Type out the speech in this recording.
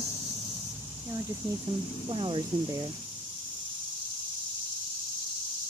Now I just need some flowers in there.